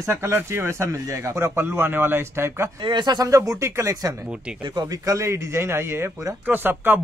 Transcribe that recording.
ऐसा कलर चाहिए वैसा मिल जाएगा। पूरा पल्लू आने वाला है इस टाइप का, ऐसा समझो बुटीक कलेक्शन है। बुटीक। देखो अभी कल ये डिजाइन आई है पूरा, तो सबका।